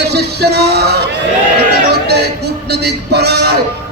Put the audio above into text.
শিষ্য না। ইতিমধ্যে কূটনৈতিক পাড়ায়।